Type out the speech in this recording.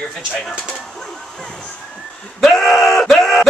Your vagina.